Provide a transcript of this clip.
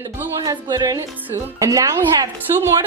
The blue one has glitter in it too. And now we have two more to